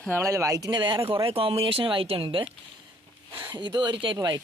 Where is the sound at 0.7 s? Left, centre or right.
Right.